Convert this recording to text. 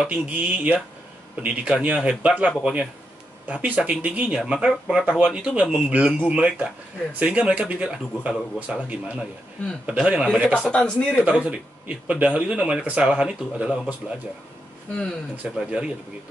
Tinggi ya, pendidikannya hebat lah pokoknya. Tapi saking tingginya, maka pengetahuan itu yang membelenggu mereka. Sehingga mereka pikir, aduh, kalau gue salah gimana ya? Padahal yang namanya ketakutan sendiri. Ketakutan sendiri. Iya, padahal itu namanya kesalahan itu adalah ongkos belajar. Yang saya pelajari ya begitu.